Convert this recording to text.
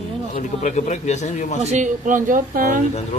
Kalau dikeprek-geprek biasanya dia masih kelonjotan.